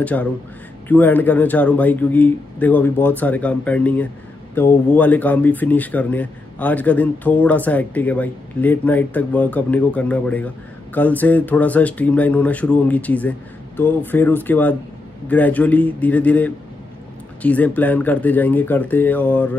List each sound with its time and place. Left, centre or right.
0.0 s speech: centre